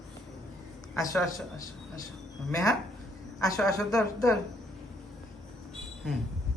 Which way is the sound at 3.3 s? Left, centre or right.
Centre.